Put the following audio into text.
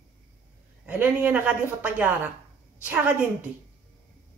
علاني أنا غادية في الطيارة، شحال غادي ندي؟